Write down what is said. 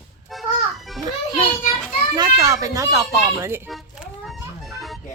พ่อ หน้าจอเป็นหน้าจอปลอมแล้วนี่ ใช่แกะ